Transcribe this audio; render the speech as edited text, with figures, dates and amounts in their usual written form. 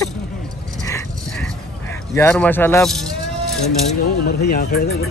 यार माशाल्लाह। उमर से यहाँ खड़े थे।